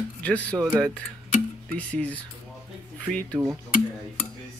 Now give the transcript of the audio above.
Just so that this is free to.